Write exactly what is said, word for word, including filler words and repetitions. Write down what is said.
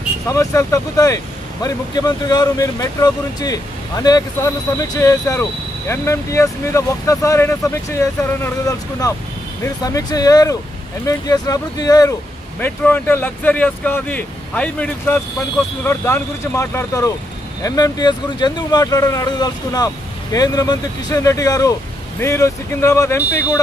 సమస్యలు తగ్గుతాయి. మరి ముఖ్యమంత్రి గారు, మీరు మెట్రో గురించి అనేక సార్లు సమీక్ష చేశారు. ఎంఎంటీఎస్ మీద ఒక్కసారైనా సమీక్ష చేశారని అడగదలుచుకున్నాం. మీరు సమీక్ష చేయరు, ఎంఎంటీఎస్ అభివృద్ధి చేయరు. మెట్రో అంటే లగ్జరియస్ కాదు, high middle class పనికొస్తుంది కాబట్టి దాని గురించి మాట్లాడతారు. ఎంఎంటీఎస్ గురించి ఎందుకు మాట్లాడారని అడగదలుచుకున్నాం. కేంద్ర మంత్రి కిషన్ రెడ్డి గారు, మీరు సికింద్రాబాద్ ఎంపీ కూడా.